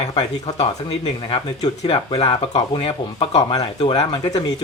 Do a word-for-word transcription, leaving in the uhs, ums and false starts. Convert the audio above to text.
เข้าไปที่ข้อต่อสักนิดหนึ่งนะครับในจุดที่แบบเวลาประกอบพวกนี้ผมประกอบมาหลายตัวแล้วมันก็จะมี